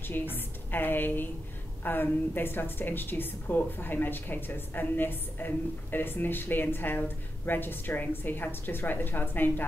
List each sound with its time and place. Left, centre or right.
0.0 s a woman's voice: left